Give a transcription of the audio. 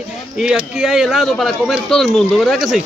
Y aquí hay helado para comer todo el mundo, ¿verdad que sí?